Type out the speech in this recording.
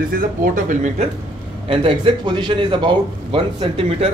This is a port of Wilmington, and the exact position is about 1 cm.